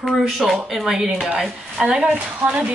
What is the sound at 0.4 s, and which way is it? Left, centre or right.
Speech, centre.